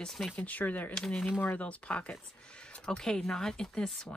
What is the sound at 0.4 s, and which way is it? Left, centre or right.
Speech, left.